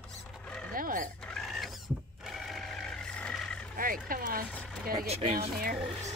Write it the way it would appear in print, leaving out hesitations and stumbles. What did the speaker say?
I know it. All right, come on. We gotta get down here.